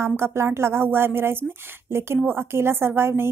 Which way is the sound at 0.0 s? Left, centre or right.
Right.